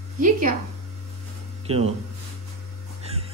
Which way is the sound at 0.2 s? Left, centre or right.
Right.